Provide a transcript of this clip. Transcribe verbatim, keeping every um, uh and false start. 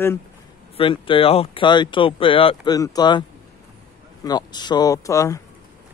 Think the arcade will be open though. Not sure though.